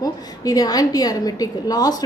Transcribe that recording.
இது anti aromatic. Last.